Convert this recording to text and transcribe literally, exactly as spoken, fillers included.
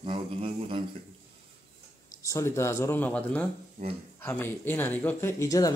наваду нӯҳ буд, ҳамин. Соли дуҳазору наваду нӯҳ. Ҳамаи ина нигоҳ кун, иҷода.